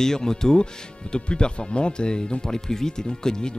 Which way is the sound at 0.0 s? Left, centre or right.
Centre.